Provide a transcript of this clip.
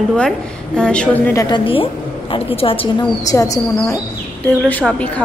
আলু আর সজনে ডাঁটা দিয়ে, আর কিছু আছে কিনা, উচ্ছে আছে মনে হয়। তো এগুলো সবই।